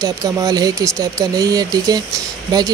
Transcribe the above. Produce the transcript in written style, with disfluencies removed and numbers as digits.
Type का माल है, किस टाइप का नहीं है, ठीक है। बाकी।